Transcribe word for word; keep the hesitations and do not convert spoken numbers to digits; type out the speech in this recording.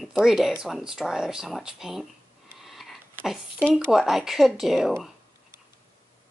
Three days when it's dry, there's so much paint. I think what I could do